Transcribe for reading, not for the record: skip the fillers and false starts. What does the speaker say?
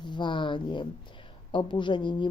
Oburzenie. Nie.